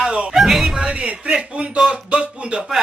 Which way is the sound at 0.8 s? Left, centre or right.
Right.